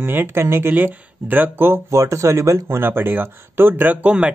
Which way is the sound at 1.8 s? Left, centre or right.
Right.